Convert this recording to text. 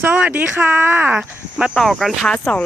สวัสดีค่ะ มาต่อกัน part 2